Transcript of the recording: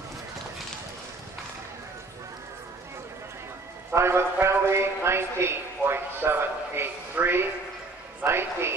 Time of the penalty, 19.783. 19.